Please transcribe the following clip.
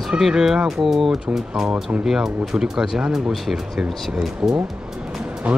수리를 하고 정비하고 조립까지 하는 곳이 이렇게 위치가 있고.